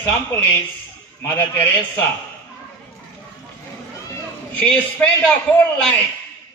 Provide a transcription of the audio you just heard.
Example is Mother Teresa. She spent her whole life.